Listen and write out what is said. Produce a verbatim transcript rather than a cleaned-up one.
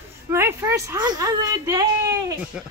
My first hunt of the day!